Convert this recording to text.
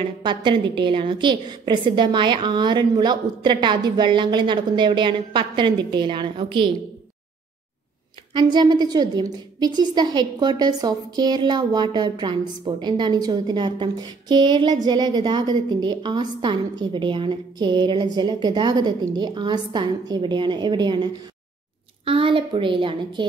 പത്തനംതിട്ടയിലാണ്. Okay, പ്രസിദ്ധമായ ആറന്മുള ഉത്രട്ടാതി വള്ളംകളി നടക്കുന്നത് എവിടെയാണ്? പത്തനംതിട്ടയിലാണ്. ഓക്കെ, അഞ്ചാമത്തെ ചോദ്യം, which is the headquarters of Kerala water transport? എന്താണ് ഈ ചോദ്യത്തിന്റെ അർത്ഥം? കേരള ജലഗതാഗതത്തിന്റെ ആസ്ഥാനം എവിടെയാണ്? കേരള ജലഗതാഗതത്തിന്റെ ആസ്ഥാനം എവിടെയാണ്? എവിടെയാണ്? ആലപ്പുഴയിലാണ്.